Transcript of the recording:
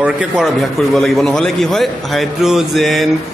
খৰকৈ কোৱাৰ অভ্যাস কৰিব লাগিব, নহ'লে কি হয়, হাইড্ৰজেন।